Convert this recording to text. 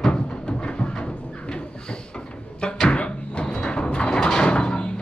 Takk. Ja.